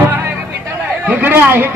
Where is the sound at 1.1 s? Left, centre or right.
Right.